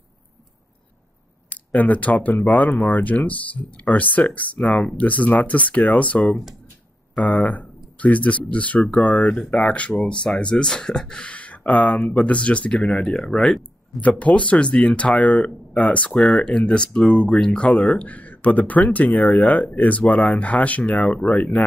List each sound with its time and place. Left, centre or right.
1.5 s speech: centre
14.0 s speech: centre